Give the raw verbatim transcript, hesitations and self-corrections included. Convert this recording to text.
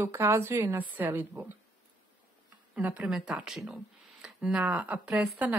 Ukazuje i na selidbu, na premetačinu, na prestanak.